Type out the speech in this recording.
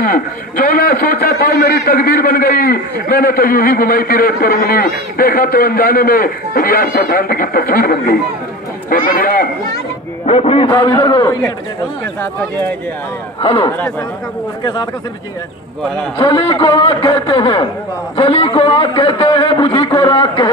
जो मैं सोचा था मेरी तकदीर बन गई, मैंने तो यूं ही घुमाई थी रेत पर उंगली, देखा तो अनजाने में रियाज पठान की तस्वीर बन गई। बहुत बढ़िया। रेफरी साहब इधर को। उसके साथ का हेलो, उसके साथ का सिर्फ जली को आग कहते हैं, जली को आग कहते हैं, बुझी को राख कहते।